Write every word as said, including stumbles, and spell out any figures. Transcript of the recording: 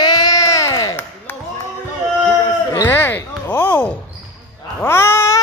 Yeah. Yeah. Oh. Oh.